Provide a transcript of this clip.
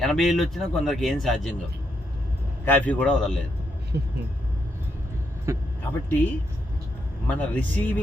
80 ఏళ్ళు వచ్చినా కొందరికి ఏం సాధ్యం కాదు, కాఫీ కూడా వదలలేదు. కాబట్టి మన రిసీవింగ్.